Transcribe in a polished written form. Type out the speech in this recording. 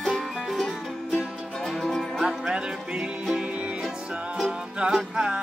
I'd rather be in some dark